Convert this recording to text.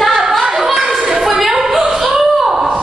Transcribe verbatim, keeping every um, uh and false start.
Tá, bota o hamster, foi meu. Oh!